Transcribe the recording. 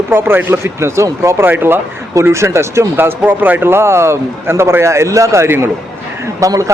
പ്രോപ്പറായിട്ടുള്ള ഫിറ്റ്നസ്സും പ്രോപ്പറായിട്ടുള്ള പൊല്യൂഷൻ ടെസ്റ്റും പ്രോപ്പറായിട്ടുള്ള എന്താ പറയുക എല്ലാ കാര്യങ്ങളും നമ്മൾ.